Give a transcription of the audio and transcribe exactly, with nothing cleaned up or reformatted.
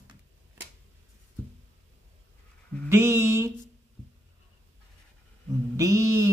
D, D.